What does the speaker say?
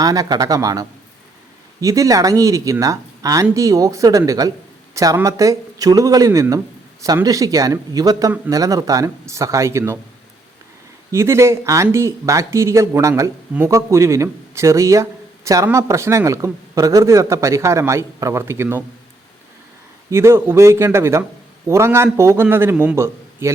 ഘടകമാണ്. ഇതിൽ അടങ്ങിയിരിക്കുന്ന ആൻറ്റി ഓക്സിഡൻറ്റുകൾ ചർമ്മത്തെ ചുളിവുകളിൽ നിന്നും സംരക്ഷിക്കാനും യുവത്വം നിലനിർത്താനും സഹായിക്കുന്നു. ഇതിലെ ആൻറ്റി ബാക്ടീരിയൽ ഗുണങ്ങൾ മുഖക്കുരുവിനും ചെറിയ ചർമ്മ പ്രശ്നങ്ങൾക്കും പ്രകൃതിദത്ത പരിഹാരമായി പ്രവർത്തിക്കുന്നു. ഇത് ഉപയോഗിക്കേണ്ട വിധം: ഉറങ്ങാൻ പോകുന്നതിന് മുമ്പ്.